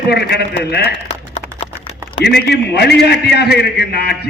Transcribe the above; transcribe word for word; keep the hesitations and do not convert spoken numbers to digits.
பொருள் கடத்தல இன்னைக்கு வழிகாட்டியாக இருக்கின்ற ஆட்சி.